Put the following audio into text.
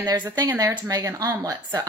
And there's a thing in there to make an omelet. So